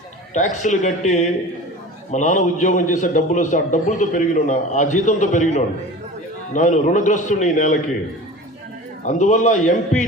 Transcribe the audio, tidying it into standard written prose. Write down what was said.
ట్యాక్సులు కట్టి మా నాన్న ఉద్యోగం చేసే డబ్బులు వస్తే ఆ డబ్బులతో పెరిగిన, ఆ జీతంతో పెరిగినాడు. నేను రుణగ్రస్తుని ఈ నేలకి. అందువల్ల ఎంపీ.